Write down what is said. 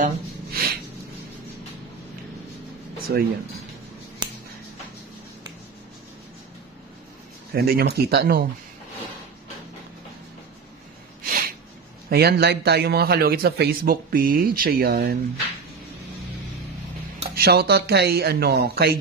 So, ayan. So, hindi nyo makita, no? Ayan, live tayo mga kalugit sa Facebook page. Ayan. Shoutout kay, ano, kay